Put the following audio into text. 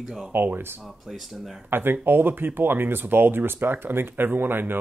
Ego. Always. Placed in there. I think all the people, I mean this with all due respect, I think everyone I know